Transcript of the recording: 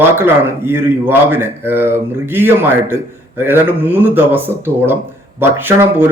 യുവാക്കളാണ് ഈ ഒരു യുവാവിനെ മൃഗീയമായിട്ട് ഏതാണ്ട് 3 ദിവസത്തോളം ഭക്ഷണം പോലും